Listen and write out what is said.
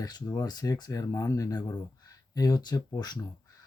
X to the power 6 এর মান নির্ণয় করো। এই হচ্ছে প্রশ্ন।